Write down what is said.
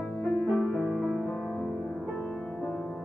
(no speech)